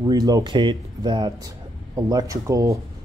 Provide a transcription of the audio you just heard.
Relocate that electrical